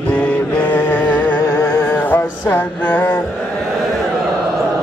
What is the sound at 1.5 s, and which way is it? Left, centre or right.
Music, left.